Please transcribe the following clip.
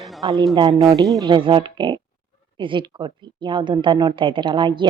ಅಲ್ಲಿಂದ ನೋಡಿ ರೆಸಾರ್ಟ್ಗೆ ವಿಸಿಟ್ ಕೊಟ್ವಿ. ಯಾವುದು ಅಂತ ನೋಡ್ತಾ ಇದ್ದೀರಲ್ಲ.